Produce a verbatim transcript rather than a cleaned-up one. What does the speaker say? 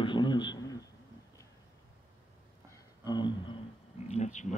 This one is. Um, that's my.